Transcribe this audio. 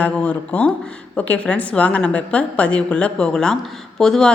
இருக்கும். Okay friends, வாங்க நம்ம இப்போ பதிவுக்குள்ளே போகலாம். பொதுவாக.